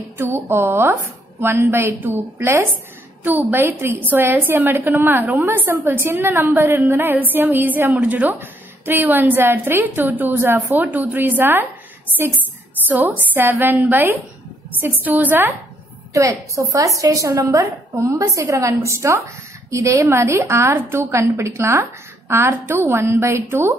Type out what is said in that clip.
2 of 1 by 2 plus 2 by 3. So LCM எடுக்கணுமா? ரொம்ப simple. சின்ன நம்பர் இருந்ததுன்னா LCM ஈஸியா முடிஞ்சிடும். 3 1s are 3, 2 2s are 4, 2 3s are 6. So 7 by 6 2s are 12. So first rational number ரொம்ப சீக்கிரம் கண்டுபிடிச்சிட்டோம். இதே மாதிரி R2 கண்டுபிடிக்கலாம். R2 1 by 2.